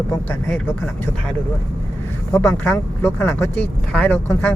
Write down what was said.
ป้องกันให้รถข้างหลังชนท้ายเราด้วย เพราะบางครั้งรถข้างหลังเขาจี้ท้ายเราค่อนข้าง